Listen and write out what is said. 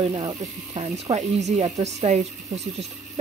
Out if you can. It's quite easy at this stage because you just